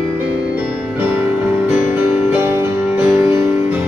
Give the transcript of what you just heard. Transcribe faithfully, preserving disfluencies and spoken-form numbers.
(no speech)